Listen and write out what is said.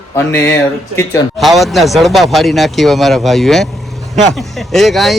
અને કિચન. હાવતના જડબા ફાડી નાખી હોય મારા ભાઈઓ, હે. એક અહીં.